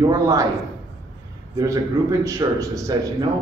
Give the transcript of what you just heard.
Your life, there's a group in church that says, you know